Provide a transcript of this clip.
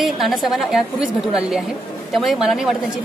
नानासाहेबांना यापूर्वीच भेटून आलेली आहे, त्यामुळे मला नाही वाटत त्यांची.